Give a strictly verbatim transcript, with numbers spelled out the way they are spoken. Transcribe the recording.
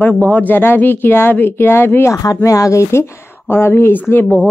पर बहुत ज़्यादा भी किराया भी किराया भी हाथ में आ गई थी और अभी इसलिए बहुत।